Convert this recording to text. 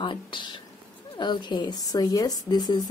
Art. Okay, so yes, this is